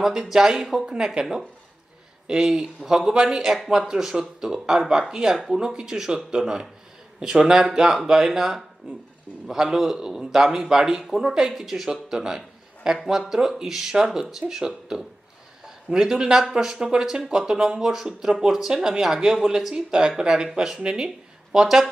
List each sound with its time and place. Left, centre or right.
0.0 s a man's voice: centre
2.2 s a man's voice: centre